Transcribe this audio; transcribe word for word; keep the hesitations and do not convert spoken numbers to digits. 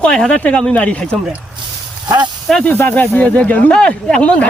কয় হাজার টাকা আমি মারি খাইছম রে। হ্যাঁ, এ তুই বাগড়া দিয়ে যে গেলু এমন।